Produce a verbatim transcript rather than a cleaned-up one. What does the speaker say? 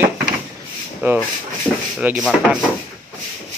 Tuh, lagi makan.